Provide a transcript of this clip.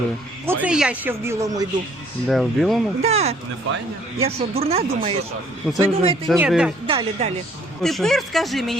Оце я ще в білому йду. Де, в білому? Да. Не файні? Я що, дурна, думаєш? Ви Ну, це вже, це думаєте, ні, вже далі, далі. Тепер скажи мені.